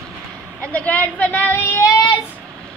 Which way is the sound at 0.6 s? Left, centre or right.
Left.